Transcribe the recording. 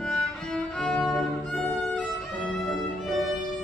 (no speech)